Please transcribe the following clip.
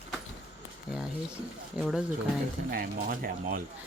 हे आहे, एवढंच दुकान आहे इथे. नाही, मॉल आहे, मॉल.